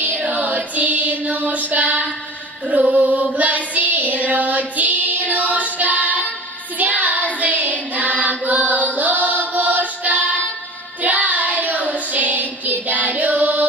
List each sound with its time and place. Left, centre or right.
0.0 s music: right
2.7 s female singing: right
6.8 s music: right
7.3 s singing: right
11.0 s child singing: right